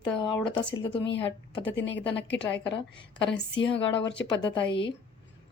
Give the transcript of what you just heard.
तर आवडत असेल तर तुम्ही ह्या पद्धतीने एकदा नक्की ट्राय करा, कारण सिंहगडावरची पद्धत आहे ही.